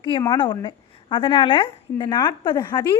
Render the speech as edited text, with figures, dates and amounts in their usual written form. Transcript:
முக்கியமான ஒன்று. அதனால் இந்த 40 ஹதீஸ்.